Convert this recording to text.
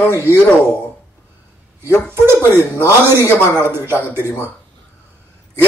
Hero எப்படி பெரிய நாகரிகமா நடந்துக்கிட்டாங்க தெரியுமா?